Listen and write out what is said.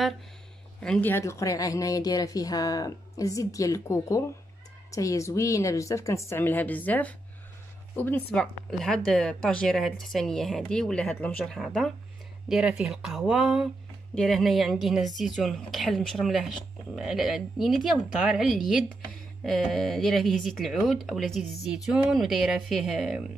عندي هاد القريعه هنايا دايرة فيها الزيت ديال الكوكو، حتى هي زوينة بزاف كنستعملها بزاف. وبالنسبة لهاد الطاجيره هاد التحتانيه هادي ولا هاد المجر هذا دايرة فيه القهوة، دايرة هنايا عندي هنا الزيتون كحل مشرمله يعني ديال الدار على اليد، دايرة فيه زيت العود اولا زيت الزيتون، ودايره فيه.